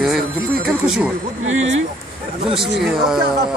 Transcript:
Depuis quelques jours. Je me suis.